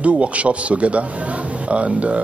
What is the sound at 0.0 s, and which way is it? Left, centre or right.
Speech, right.